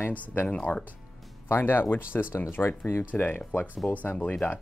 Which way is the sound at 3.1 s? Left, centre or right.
Left.